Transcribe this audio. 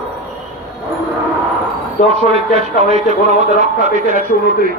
ধর্ষণের চেষ্টা হয়েছে, কোনো মতে রক্ষা পেয়েছেন 129।